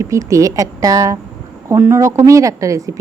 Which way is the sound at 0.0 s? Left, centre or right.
Right.